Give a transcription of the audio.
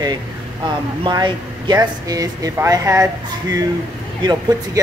Okay, my guess is if I had to, you know, put together.